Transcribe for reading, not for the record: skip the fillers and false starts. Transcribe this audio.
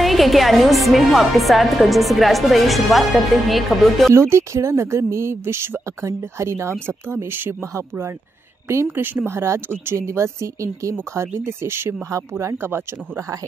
KKR news में हूं आपके साथ कंचन सिंह राजपूत। आइए शुरुआत करते हैं खबरों की। लोधीखेड़ा नगर में विश्व अखंड हरिनाम सप्ताह में शिव महापुराण प्रेम कृष्ण महाराज उज्जैन निवासी इनके मुखारविंद से शिव महापुराण का वाचन हो रहा है।